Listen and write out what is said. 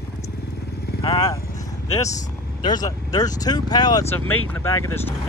All right, there's two pallets of meat in the back of this.